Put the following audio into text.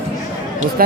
Ustaz.